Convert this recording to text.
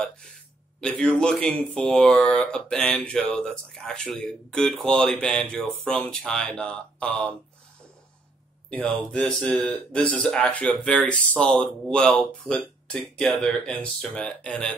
If you're looking for a banjo that's like actually a good quality banjo from China, you know, this is actually a very solid, well put together instrument, and